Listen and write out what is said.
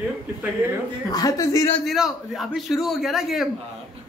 कितना खेले हो? हाँ तो 0-0 अभी शुरू हो गया ना गेम।